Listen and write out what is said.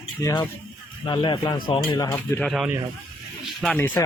นี่ครับร้านแรกร้านสองนี่แหละครับ อยู่แถวๆนี้ครับ ร้านนี้แซ่บ